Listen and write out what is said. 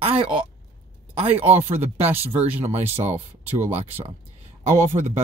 I offer the best version of myself to Alexa. I offer the best.